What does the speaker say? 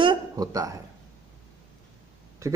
होता है। ठीक।